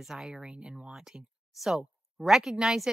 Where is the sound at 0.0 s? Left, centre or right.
Centre.